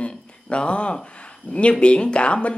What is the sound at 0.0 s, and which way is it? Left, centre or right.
A woman's voice, left.